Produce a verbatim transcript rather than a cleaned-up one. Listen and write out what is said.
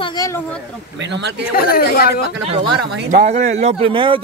Pagué los otros. Menos mal que llevó la tía Yari para que lo probara, imagínate. Bagre, lo primero.